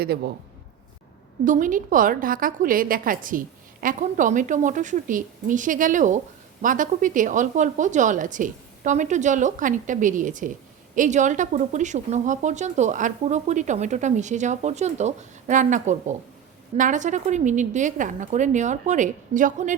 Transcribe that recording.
দেব। 2 minute পর ঢাকা খুলে দেখাচ্ছি। এখন টমেটো মটরশুঁটি মিশে গেলেও বাঁধাকপিতে অল্প অল্প জল আছে, টমেটো জলও খানিকটা বেরিয়েছে। এই জলটা পুরোপুরি শুকনো হওয়া পর্যন্ত আর পুরোপুরি টমেটোটা মিশে যাওয়া পর্যন্ত রান্না করব। নাড়াচাড়া করে মিনিট দুয়েক রান্না করে নেওয়ার পরে যখন এর